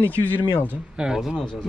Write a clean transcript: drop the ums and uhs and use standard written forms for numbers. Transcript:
220'yi alacaksın. Evet. Oradan alacağız.